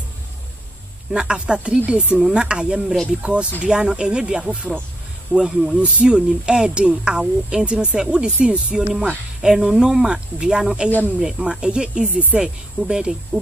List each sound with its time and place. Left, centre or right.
1.1 s speech: centre
2.1 s speech: centre
5.8 s speech: right
9.4 s speech: centre